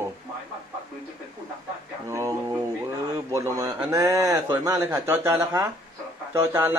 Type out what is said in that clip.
งองูเออบนลงมาอันแน่สวยมากเลยค่ะ จอจานละคะ จอจาน